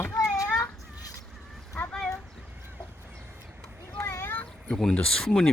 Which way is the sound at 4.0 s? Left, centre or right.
Left.